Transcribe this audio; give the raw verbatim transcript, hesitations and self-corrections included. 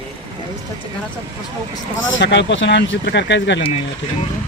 त्यावेळेस त्याच्या घराचा प्रश्न उपस्थित होणारच नाही. सकाळपासून अनुचित प्रकार काहीच घडला नाही या ठिकाणी.